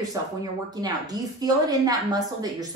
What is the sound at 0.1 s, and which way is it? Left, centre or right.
A woman's voice, centre.